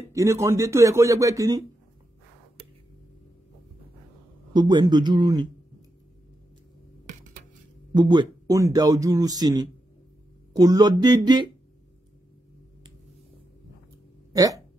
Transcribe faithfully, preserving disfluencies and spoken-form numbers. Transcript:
Kíní kan dé tó yẹ kó yẹ pé kíní. Gbogbo ẹ̀ ń dojúrú ni. Gbogbo ẹ̀ ó ń da ojúrú sí ni. Kò lọ déédéé. Ẹ.